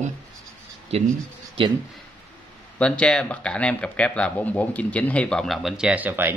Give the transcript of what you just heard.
9 9. Bến Tre bắt cả anh em cặp kép là 4499, hy vọng là Bến Tre sẽ về.